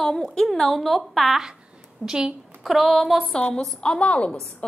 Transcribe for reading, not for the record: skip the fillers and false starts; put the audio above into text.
E não no par de cromossomos homólogos.